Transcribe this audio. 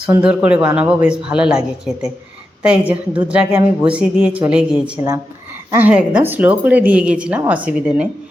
সুন্দর করে বানাবো, বেশ ভালো লাগে খেতে। তাই যে দুধটাকে আমি বসিয়ে দিয়ে চলে গিয়েছিলাম, আর একদম স্লো করে দিয়ে গিয়েছিলাম, অসুবিধে নেই।